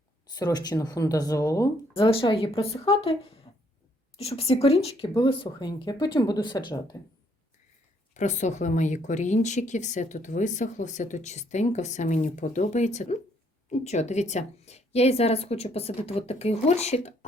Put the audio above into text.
З розчину фундазолу. Залишаю її просихати, щоб всі корінчики були сухенькі, а потім буду саджати. Просохли мої корінчики, все тут висохло, все тут чистенько, все мені подобається. Ну, нічого, дивіться, я її зараз хочу посадити в такий горщик.